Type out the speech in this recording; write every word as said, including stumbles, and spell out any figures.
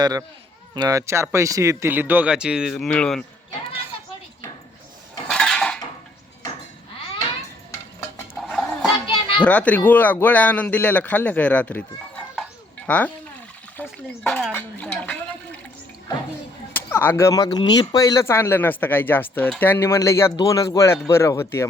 अं, चार पैसे येतील दोघाचे मिळून. रात्री गोळा गोळ्या आणून दिलेल्या खाल्ल्या काय रात्री तू? हा. कसलीच गोळ्या आणून द्या. अगं मग मी पहिलंच आणलं नसतं काही जास्त. त्यांनी म्हणलं या दोनच गोळ्यात बरं होते.